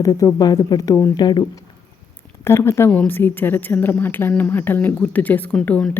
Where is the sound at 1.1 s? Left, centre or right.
Left.